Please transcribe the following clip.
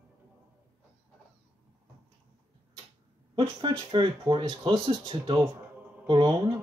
Which French ferry port is closest to Dover? Boulogne,